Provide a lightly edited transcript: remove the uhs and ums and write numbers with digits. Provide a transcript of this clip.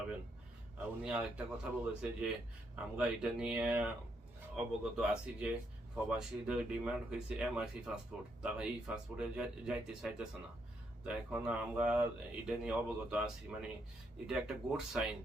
আর উনি আরেকটা কথা বলেছে যে আমরা এটা নিয়ে অবগত আছি যে প্রবাসীদের ডিমান্ড হয়েছে এমআইপি পাসপোর্ট, তারা এই পাসপোর্টে যাইতে চাইতেছে না। তো এখন আমরা এটা নিয়ে অবগত আছি, মানে এটা একটা গুড সাইন।